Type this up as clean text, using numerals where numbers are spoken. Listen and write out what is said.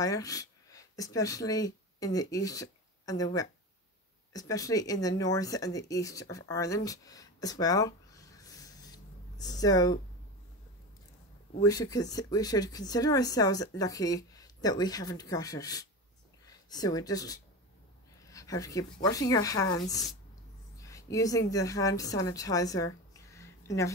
It, especially in the east and the west, especially in the north and the east of Ireland as well. So we should consider ourselves lucky that we haven't got it. So we just have to keep washing our hands, using the hand sanitizer and everything.